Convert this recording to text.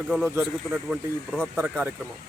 జరుగుతున్నటువంటి ఈ బృహత్తర కార్యక్రమం.